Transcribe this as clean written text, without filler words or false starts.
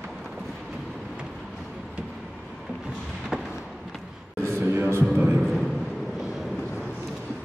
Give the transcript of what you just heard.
Le Seigneur soit avec vous.